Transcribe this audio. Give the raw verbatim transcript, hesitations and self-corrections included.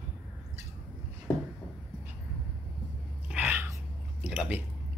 Ah, grabe.